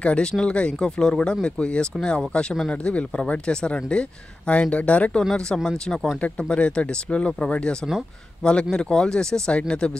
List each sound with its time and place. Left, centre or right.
0.0 s speech: centre
5.3 s speech: centre
6.5 s speech: left